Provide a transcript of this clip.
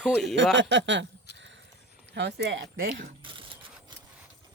คุยบ่ เขาแสบเด้